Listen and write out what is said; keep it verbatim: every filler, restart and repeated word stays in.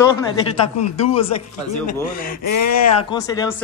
Né? Ele tá com duas aqui. né? Fazer o gol, né? É, aconselhamos.